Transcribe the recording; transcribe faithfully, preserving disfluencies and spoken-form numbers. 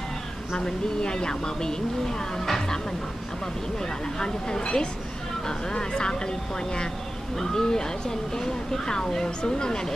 Mà mình đi dạo bờ biển với xã mình. Ở bờ biển này gọi là Huntington Beach ở South California. Mình đi ở trên cái cái cầu xuống đây nè để.